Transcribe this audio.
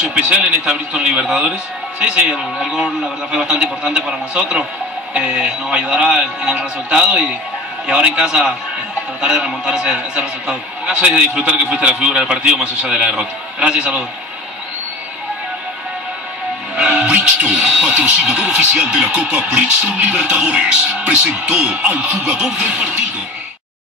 Especial en esta Bridgestone Libertadores. Sí, el gol la verdad fue bastante importante para nosotros. Nos ayudará en el resultado y ahora en casa tratar de remontar ese resultado. Gracias de disfrutar que fuiste la figura del partido más allá de la derrota. Gracias, saludos. Bridgestone, patrocinador oficial de la Copa Bridgestone Libertadores, presentó al jugador del partido.